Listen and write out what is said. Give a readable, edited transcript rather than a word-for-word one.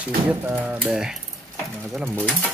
Chi tiết đề mà rất là mới.